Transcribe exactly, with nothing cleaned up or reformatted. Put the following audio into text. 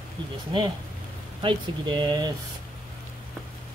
いいですね。はい、次です。